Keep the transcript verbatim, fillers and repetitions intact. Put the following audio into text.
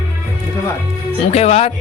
মুখে ভাত। মুখে ভাত।